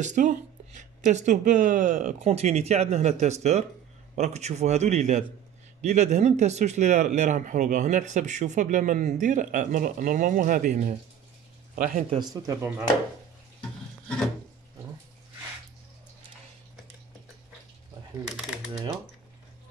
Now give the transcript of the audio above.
تيستوه ب continuité. عندنا هنا testeur، وراكم تشوفوا هادو les LED. Les LED هنا نتيستوش اللي راها محروقة هنا على حساب الشوفه بلا ما ندير. Normalement هذه هنا رايحين تيستو، تابعوا معانا. رايحين نبداو هنايا.